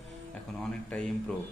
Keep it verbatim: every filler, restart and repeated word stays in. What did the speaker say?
এখন অনেকটাই ইমপ্রুভ।